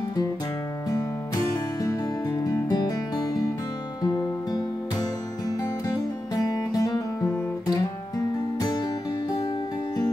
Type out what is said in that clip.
(no speech)